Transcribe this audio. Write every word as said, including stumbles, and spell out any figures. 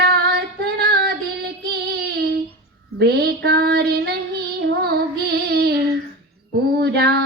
प्रार्थना दिल की बेकार नहीं होगी, पूरा।